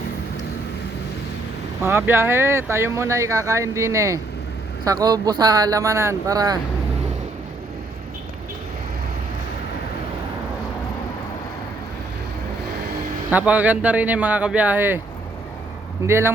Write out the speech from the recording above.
Mga biyahe, tayo muna ikakain din eh. Sa Kubo sa Halamanan para napakaganda rin eh mga kabiyahe. Hindi lang.